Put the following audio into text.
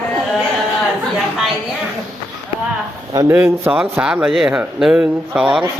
เสียงใครเนี่ย เอา หนึ่ง สอง สาม ละเย่ฮะ หนึ่ง สอง